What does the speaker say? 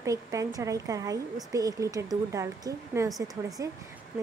एक पैन चढ़ाई कढ़ाई, उस पर 1 लीटर दूध डाल के मैं उसे थोड़े से।